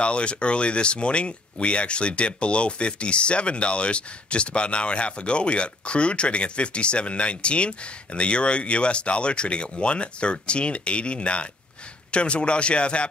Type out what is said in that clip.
Early this morning. We actually dipped below $57 just about an hour and a half ago. We got crude trading at 57.19 and the euro US dollar trading at 113.89. In terms of what else you have happening.